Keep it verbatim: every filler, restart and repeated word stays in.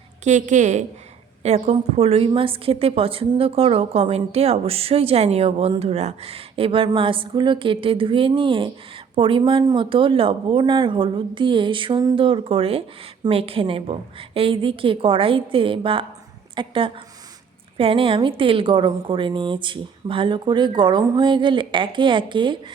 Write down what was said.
কে কে এরকম ফলুই মাছ খেতে পছন্দ করো কমেন্টে অবশ্যই জানিও বন্ধুরা। এবার মাছগুলো কেটে ধুয়ে নিয়ে পরিমাণ মতো লবণ আর হলুদ দিয়ে সুন্দর করে মেখে নেব। এইদিকে কড়াইতে বা একটা প্যানে আমি তেল গরম করে নিয়েছি। ভালো করে গরম হয়ে গেলে একে একে।